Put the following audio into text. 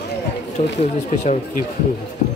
Tokyo's specialty food.